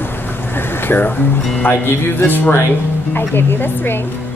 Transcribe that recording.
Kara, I give you this ring. I give you this ring.